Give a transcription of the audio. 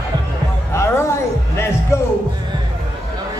All right, let's go.